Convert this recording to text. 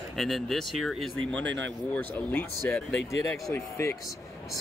And then this here is the Monday Night Wars Elite set. They did actually fix